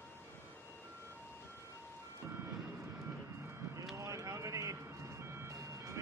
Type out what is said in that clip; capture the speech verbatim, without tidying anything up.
Kilo one, how many?